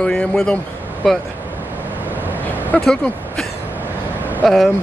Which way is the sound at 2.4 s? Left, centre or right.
Left.